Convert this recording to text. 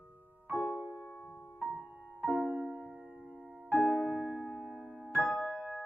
(no speech)